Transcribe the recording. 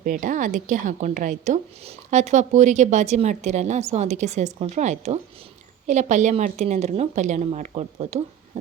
ಬೇಡ, ಅದಕ್ಕೆ ಹಾಕ್ಕೊಂಡ್ರಾಯಿತು. ಅಥವಾ ಪೂರಿಗೆ ಬಾಜಿ ಮಾಡ್ತೀರಲ್ಲ, ಸೊ ಅದಕ್ಕೆ ಸೇರಿಸ್ಕೊಂಡ್ರು ಆಯಿತು. ಇಲ್ಲ ಪಲ್ಯ ಮಾಡ್ತೀನಿ ಅಂದ್ರೂ ಪಲ್ಯನೂ ಮಾಡಿಕೊಡ್ಬೋದು.